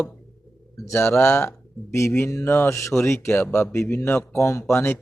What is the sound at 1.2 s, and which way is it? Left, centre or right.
Speech, left.